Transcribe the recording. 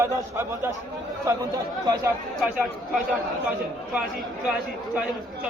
6 10, 6 50, 6 50, 6 60, 6 60, 6 60, 6 80, 6 80, 6।